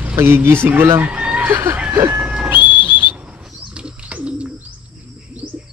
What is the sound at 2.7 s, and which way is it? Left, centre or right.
Whistle, left.